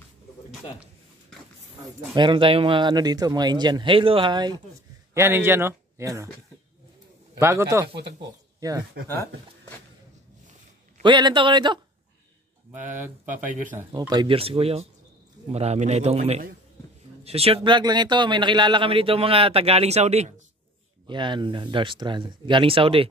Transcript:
Meron tayong mga ano dito, mga Indian. Hello, hi. Yan, Indian, oh. Yan, oh. Bago to. Tagpo-tagpo. Yeah. Ha? Kuya, ilan taon ka na ito? Magpa 5 years na. Oh, 5 years, kuya. Oh. Marami na itong may... So, short vlog lang ito. May nakilala kami dito mga tagaling Saudi. Yan, Dark Strand. Galing Saudi.